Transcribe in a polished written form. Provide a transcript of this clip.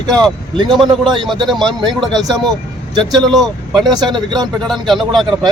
ఇక లింగమన్న కూడా ఈ మధ్యనే మేము కూడా కలిసాము. చర్చలలో పండుగ సాయన్న విగ్రహాన్ని పెట్టడానికి అన్న కూడా అక్కడ.